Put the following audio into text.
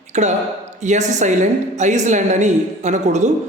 ఇక్కడ yes silent, island అని అనకూడదు.